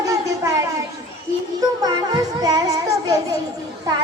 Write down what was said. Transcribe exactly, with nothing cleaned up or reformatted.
দিতে পারি, কিন্তু মানুষ ব্যস্ত বেশি।